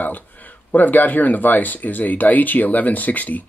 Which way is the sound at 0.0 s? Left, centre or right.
Left.